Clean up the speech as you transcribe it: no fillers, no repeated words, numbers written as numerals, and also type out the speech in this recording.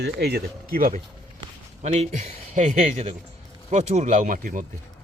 এই যে দেখুন কীভাবে, মানে এই যে দেখুন প্রচুর লাউ মাটির মধ্যে।